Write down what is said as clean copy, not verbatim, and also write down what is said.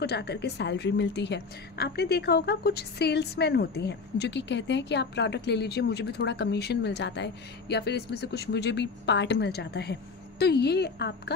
को जाकर के सैलरी मिलती है। आपने देखा होगा कुछ सेल्समैन होते हैं जो कि कहते हैं कि आप प्रोडक्ट ले लीजिए, मुझे भी थोड़ा कमीशन मिल जाता है या फिर इसमें से कुछ मुझे भी पार्ट मिल जाता है। तो ये आपका।